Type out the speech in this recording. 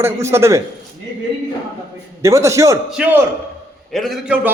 টাকা পুরস্কার দেবে? দেবে তো শিওর? শিওর। এটা যদি কেউ।